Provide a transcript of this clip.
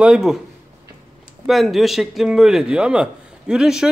Olay bu. Ben diyor şeklim böyle diyor ama ürün şöyle.